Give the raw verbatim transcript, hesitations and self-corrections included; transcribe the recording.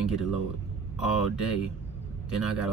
Get a load all day. Then I got.